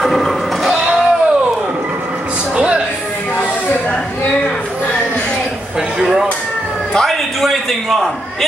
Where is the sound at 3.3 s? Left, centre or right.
Left.